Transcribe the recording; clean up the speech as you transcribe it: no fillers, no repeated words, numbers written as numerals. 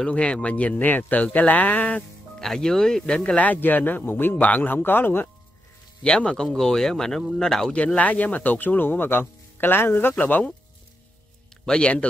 Luôn ha, mà nhìn ha, từ cái lá ở dưới đến cái lá ở trên á, một miếng bợn là không có luôn á. Giá mà con ruồi á mà nó đậu trên lá, giá mà tuột xuống luôn á bà con. Cái lá nó rất là bóng. Bởi vậy anh Tường.